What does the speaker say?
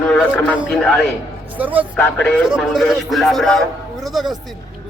क्रमांक 3 आळे. सर्वच काकडे, सर्व पुढारी मंगेश, असतील, गुलाबराव. सर्व विरोधक असतील.